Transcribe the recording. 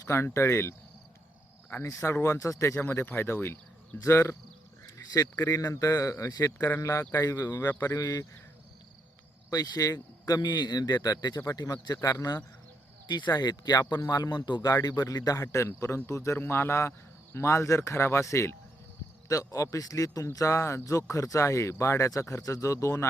नुकसान टळेल आणि सर्वांचाच त्याच्यामध्ये फायदा होईल. जर शेतकरी नंतर शेतकऱ्यांना काही व्यापारी पैसे कमी देतात, त्याच्या पाठीमागचे कारणं तीच आहेत की आपण माल म्हणतो गाडी भरली 10 टन, परंतु जर माल जर खराब असेल तर ऑफिसली तुमचा जो खर्च आहे, भाड्याचा खर्च जो 2.